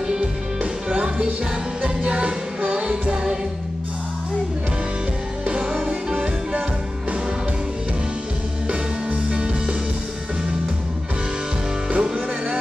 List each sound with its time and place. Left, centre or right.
0.0 s music: centre
5.6 s music: centre
8.6 s music: right
11.9 s music: right